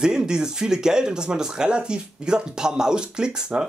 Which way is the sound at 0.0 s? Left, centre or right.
Centre.